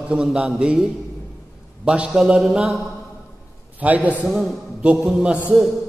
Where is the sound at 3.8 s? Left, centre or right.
Right.